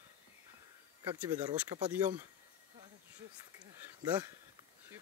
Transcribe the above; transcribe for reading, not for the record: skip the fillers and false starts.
Как тебе дорожка, подъем? Жестко. Да?